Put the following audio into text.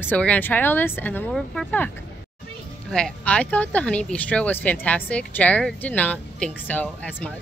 So we're gonna try all this and then we'll report back. Okay, I thought the Honey Bistro was fantastic. Jared did not think so as much.